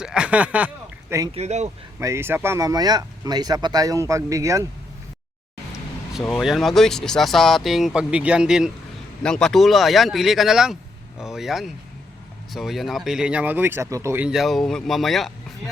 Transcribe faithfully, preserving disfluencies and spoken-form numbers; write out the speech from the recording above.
Thank you daw. May isa pa mamaya. May isa pa tayong pagbigyan. So, yan mga gawiks, isa sa ating pagbigyan din ng patula. Ayan, pili ka na lang. Oh, yan. So, yan ang pili niya mga gawiks at lutuin daw mamaya.